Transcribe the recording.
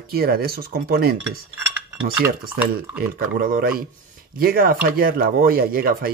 Cualquiera de esos componentes, ¿no es cierto? Está el carburador ahí. Llega a fallar la boya, llega a fallar.